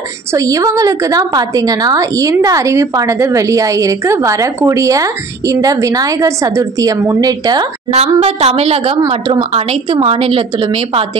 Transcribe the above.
So இவங்களுக்கு தான் பார்த்தீங்கன்னா இந்த அறிவிப்பானது வெளியாகிருக்கு. வரக்கூடிய இந்த விநாயகர் சதுர்த்தியை முன்னிட்டு நம்ம தமிழகம் மற்றும் அனைத்து மாநிலத்திலுமே.